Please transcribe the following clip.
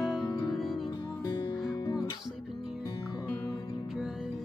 Would anyone wanna sleep in your car when you're driving?